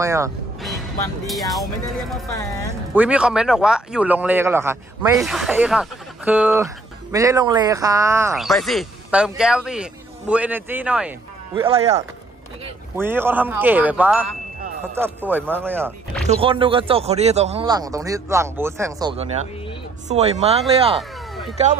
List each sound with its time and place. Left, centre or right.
0.0 s music: centre
1.2 s speech: centre
11.6 s speech: centre